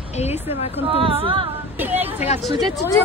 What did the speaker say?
ASMR 컨텐츠. 제가 주제 추천.